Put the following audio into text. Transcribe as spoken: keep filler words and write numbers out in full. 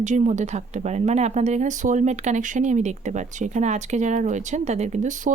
মধ্যে থাকতে পারেন। মানে আপনাদের এখানে সোলমেট কানেকশানই আমি দেখতে পাচ্ছি। এখানে আজকে যারা রয়েছেন তাদের কিন্তু সোল।